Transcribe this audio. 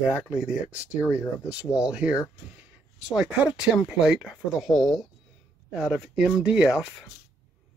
Exactly the exterior of this wall here. So I cut a template for the hole out of MDF.